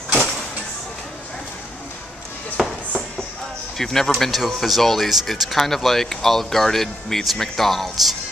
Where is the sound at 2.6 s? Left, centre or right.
Centre.